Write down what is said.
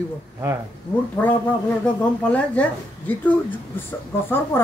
হয়। মোৰ ফালৰ পৰা আপোনালোকে গম পালে যে যিটো গছৰ পৰা।